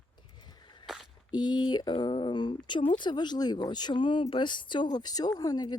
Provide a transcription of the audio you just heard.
І чому це важливо? Чому без цього всього не